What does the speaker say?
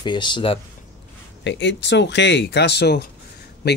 Is that it's okay. Kaso may